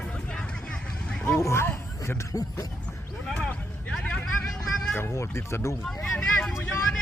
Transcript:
โอ้ยสะดุ้ง กระโหดติดสะดุ้ง